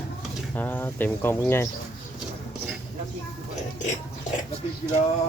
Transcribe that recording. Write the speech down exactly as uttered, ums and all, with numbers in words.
อ่าเต็มกองมึงไง น้ำพริกกิโล